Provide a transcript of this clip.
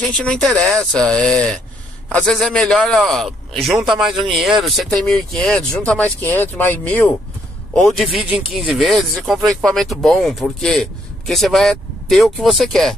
Gente não interessa, às vezes é melhor, ó, junta mais um dinheiro, você tem 1.500, junta mais 500, mais 1.000, ou divide em 15 vezes e compra um equipamento bom, porque você vai ter o que você quer.